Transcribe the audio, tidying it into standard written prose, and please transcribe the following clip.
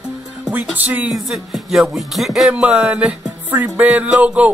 We cheesy, yeah, we getting money. Freebandz logo.